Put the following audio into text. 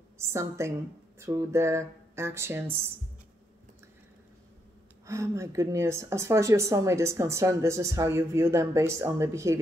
something through their actions. Oh my goodness. As far as your soulmate is concerned, this is how you view them based on the behavior.